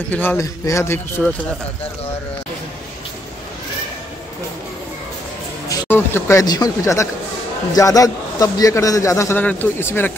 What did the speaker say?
फिलहाल बेहद ही खूबसूरत है। तो जब कैदियों को ज़्यादा तब दिया करते थे, ज़्यादा सजा करते तो इसमें रखते।